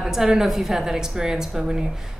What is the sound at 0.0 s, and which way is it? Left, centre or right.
A woman's voice, centre.